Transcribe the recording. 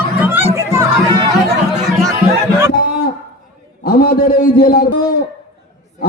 আমাদের এই জেলার।